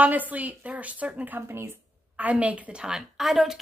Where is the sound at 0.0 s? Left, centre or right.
Right.